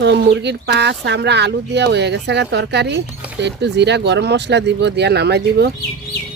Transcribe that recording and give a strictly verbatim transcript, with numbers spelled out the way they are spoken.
তো মুরগির পা চামড়া আলু দিয়া হয়ে গেছে গা তরকারি। তো একটু জিরা গরম মশলা দিব, দিয়া নামাই দিব।